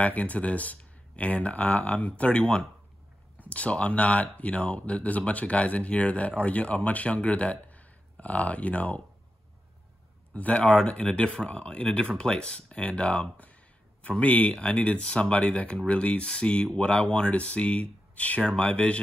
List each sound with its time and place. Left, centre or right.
0.0 s speech: left
2.3 s speech: centre
3.3 s speech: left
10.3 s speech: left